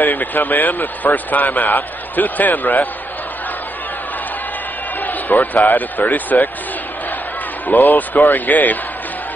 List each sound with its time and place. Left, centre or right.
0.0 s a man's voice: left
5.0 s speech: left
7.6 s a man's voice: left